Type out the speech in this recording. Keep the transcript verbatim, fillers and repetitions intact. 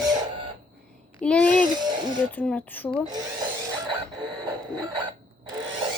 İleriye götürme tuşu bu.